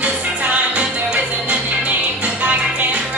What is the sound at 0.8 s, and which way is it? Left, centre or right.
Music, right.